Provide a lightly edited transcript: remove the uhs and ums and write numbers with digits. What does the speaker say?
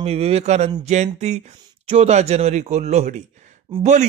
विवेकानंद जयंती, 14 जनवरी को लोहड़ी। बोलिए।